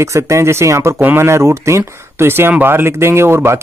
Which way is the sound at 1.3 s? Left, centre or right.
Right.